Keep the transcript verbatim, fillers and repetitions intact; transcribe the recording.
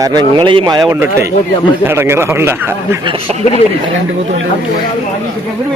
കാരണം നിങ്ങൾ ഈ മഴ കൊണ്ടിട്ടേ ഇടങ്ങറാവണ്ട.